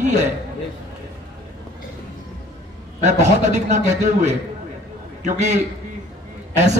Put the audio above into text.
है। मैं बहुत अधिक ना कहते हुए, क्योंकि ऐसे।